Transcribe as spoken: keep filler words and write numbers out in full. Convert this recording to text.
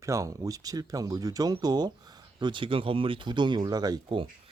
평, 오십칠 평 뭐 이 정도로 지금 건물이 두 동이 올라가 있고.